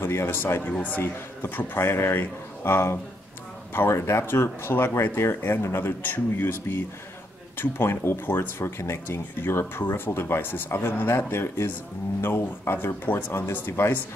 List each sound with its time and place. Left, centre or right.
0.0 s speech: left